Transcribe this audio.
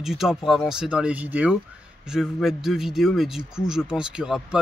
Du temps pour avancer dans les vidéos. Je vais vous mettre deux vidéos, mais du coup, je pense qu'il n'y aura pas.